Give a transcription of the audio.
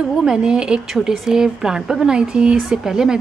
वो मैंने एक छोटे से प्लांट पर बनाई थी। इससे पहले मैं।